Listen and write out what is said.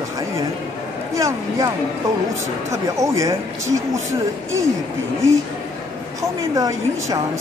韩元，样样都如此。特别欧元几乎是1比1，后面的影响。